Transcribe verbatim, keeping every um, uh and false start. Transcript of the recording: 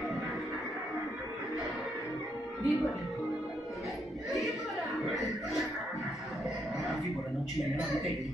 Víbora! Víbora! A víbora não tinha a menor ideia de